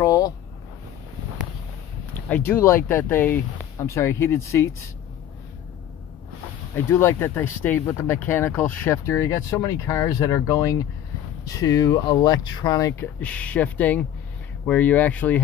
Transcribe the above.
I do like that they, I'm sorry, heated seats. I do like that they stayed with the mechanical shifter. You got so many cars that are going to electronic shifting where you actually